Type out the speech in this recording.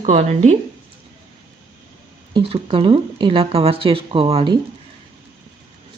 చేసుకోవాలండి. ఈ సుక్కలు ఇలా కవర్ చేసుకోవాలి.